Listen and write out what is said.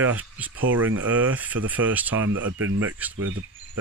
I was pouring earth for the first time that had been mixed with a